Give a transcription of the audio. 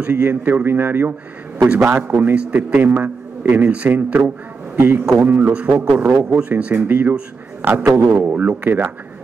Siguiente ordinario, pues va con este tema en el centro y con los focos rojos encendidos a todo lo que da.